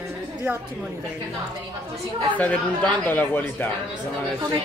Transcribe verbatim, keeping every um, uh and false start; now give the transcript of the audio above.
di ottimo livello. State puntando alla qualità. Come